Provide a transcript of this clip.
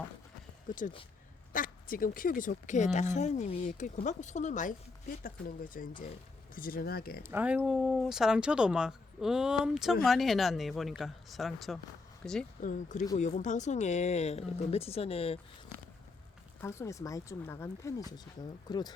그쵸. 딱 지금 키우기 좋게 딱 사장님이 그만큼 손을 많이 댔다 그런 거죠. 이제 부지런하게. 아이고, 사랑초도 막 엄청 많이 해놨네 보니까 사랑초. 그지? 응, 그리고 요번 방송에 그 며칠 전에 방송에서 많이 좀 나간 편이죠 지금. 그리고.